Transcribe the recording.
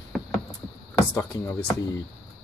Stocking obviously.